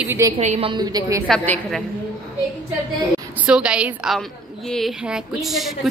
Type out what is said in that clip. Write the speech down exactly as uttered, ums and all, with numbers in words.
भी देख रही है, मम्मी भी देख रही है, सब देख रहे हैं। सो गाइज um, ये है कुछ कुछ।